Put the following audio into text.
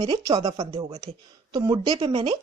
मेरे 14 फंदे हो गए थे, तो मुड्डे पे मैंने